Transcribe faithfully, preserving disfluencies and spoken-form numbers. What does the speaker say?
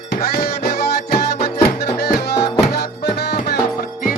कायेन वाचा मच्छिंद्र देव भुजात्मनाम.